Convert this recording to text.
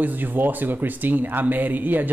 Do divórcio com a Christine, a Mary e a